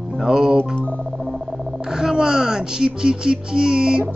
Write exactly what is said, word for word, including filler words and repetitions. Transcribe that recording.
Nope. Come on, sheep, sheep, sheep, sheep.